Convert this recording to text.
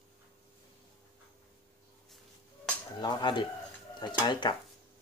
เป็นล้อผ้าดิบจะใช้กับ